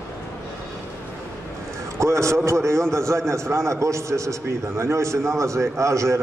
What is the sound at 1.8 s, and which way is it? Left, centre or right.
A man's voice, right.